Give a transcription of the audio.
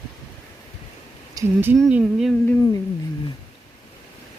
Din din din din din din din.